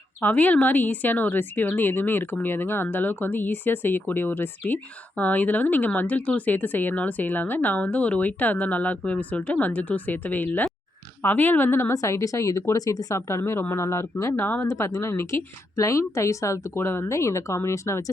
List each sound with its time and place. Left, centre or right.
0.2 s a woman's voice: left
14.7 s a woman's voice: left
16.7 s a woman's voice: left